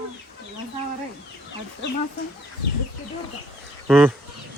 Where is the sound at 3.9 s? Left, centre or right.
Centre.